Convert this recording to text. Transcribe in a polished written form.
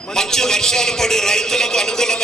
మంచి వర్షాలు పడి రైతులకు అనుకూలమైన.